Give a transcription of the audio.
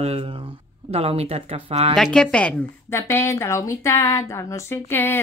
De la humitat que fa. De què depèn? Depèn de la humitat, del no sé què.